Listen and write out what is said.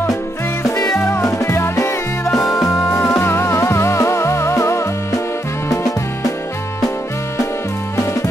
Se hicieron realidad.